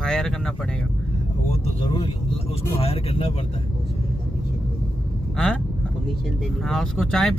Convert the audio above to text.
Higher करना पड़ेगा। वो तो जरूर उसको हायर करना पड़ता है। हाँ? कमीशन देनी। हाँ, उसको चाय।